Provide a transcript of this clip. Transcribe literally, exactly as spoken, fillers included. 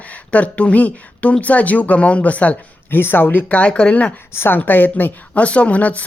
तर तुम्ही तुमचा जीव गमावून बसाल. ही सावली काय करेल ना सांगता येत नाही, असं म्हणत.